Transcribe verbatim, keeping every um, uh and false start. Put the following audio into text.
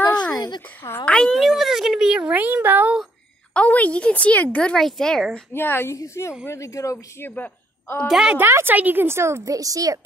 Especially the clouds. I knew there was gonna be a rainbow. Oh wait, you can see it good right there. Yeah, you can see it really good over here, but um, that that side you can still see it.